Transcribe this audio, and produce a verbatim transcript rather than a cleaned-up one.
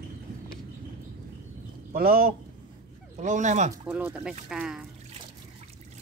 ប៉ឡូប៉ឡូនេះមក ប៉ឡូតបេះផ្កា។